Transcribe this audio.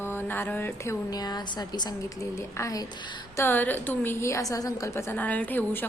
नारळ ठेवण्यासाठी सांगितलेले आहेत. तर तुम्हीही असा संकल्पाचा नारळ ठेवू शकता.